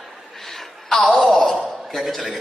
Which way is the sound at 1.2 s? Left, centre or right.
Left.